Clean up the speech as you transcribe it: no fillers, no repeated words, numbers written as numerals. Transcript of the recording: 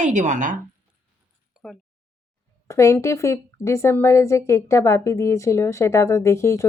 এই মানা। 25 ডিসেম্বরে যে কেকটা বাপি দিয়েছিল সেটা তো দেখেইছো।